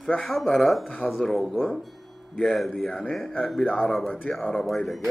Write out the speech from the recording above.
Fehadarat hazır oldu. Geldi yani. Bil arabati arabayla.